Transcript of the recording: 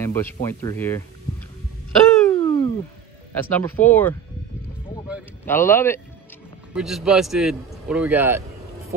Ambush point through here. Ooh, that's number 4. That's 4, baby. I love it. We just busted, what do we got?